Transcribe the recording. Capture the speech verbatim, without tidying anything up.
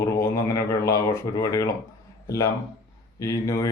പോകുന്നു, അങ്ങനെയൊക്കെയുള്ള ആഘോഷ പരിപാടികളും എല്ലാം ഈ ന്യൂ.